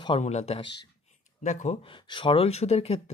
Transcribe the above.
ফর্মুলাতে আসি। দেখো, সরল সুদের ক্ষেত্রে।